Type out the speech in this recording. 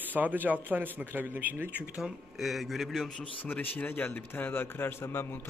Sadece 6 tanesini kırabildim şimdilik. Çünkü tam görebiliyor musunuz, sınır eşiğine geldi. Bir tane daha kırarsam ben bunu